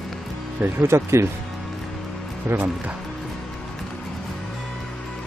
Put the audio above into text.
네, 효자길 들어갑니다.